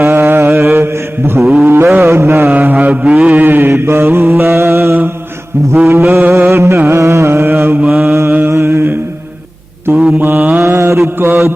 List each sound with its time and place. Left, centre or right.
0.0 s mantra: right
0.5 s mantra: right
1.6 s a sound: right
2.0 s mantra: right
2.5 s mantra: right
6.7 s music: right
7.0 s mantra: right
7.9 s mantra: centre
8.3 s mantra: right
8.5 s mantra: right
10.2 s mantra: right